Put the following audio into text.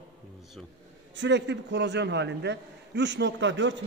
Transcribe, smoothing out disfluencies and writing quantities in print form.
Korozyon. Sürekli bir korozyon halinde. 3.4.